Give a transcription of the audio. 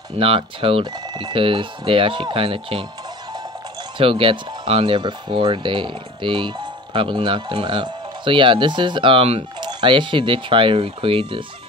Not Toad, because they actually kind of change. Toad gets on there before they probably knocked them out. So yeah, this is, I actually did try to recreate this.